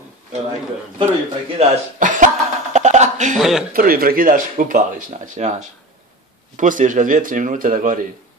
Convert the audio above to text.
Onako, prvi prekidač. Prvi prekidač upališ, znači, znaš. Pustiš ga 2-3 minute da gori.